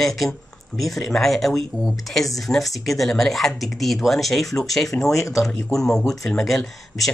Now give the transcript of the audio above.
لكن بيفرق معايا قوي وبتحز في نفسي كده لما الاقي حد جديد وأنا شايف ان هو يقدر يكون موجود في المجال بشكل.